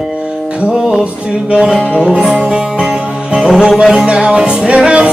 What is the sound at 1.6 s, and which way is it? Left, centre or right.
Music, centre.